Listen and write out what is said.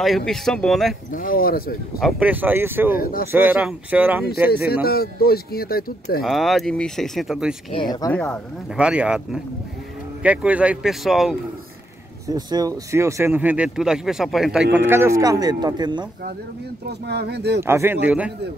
Aí os bichos são bons, né? Na hora, seu Edilson. Aí o preço aí, seu Erasmo não quer dizer não. 2.500 aí tudo tem. Ah, de 1.600 a 2.500, é variado, né? É variado, né? Qualquer coisa aí, pessoal, se você não vender tudo aqui, o pessoal pode entrar em conta. Cadê os carneiros? Tá tendo não? O carneiro o menino trouxe, mas já vendeu. Ah, vendeu, né? Vendeu.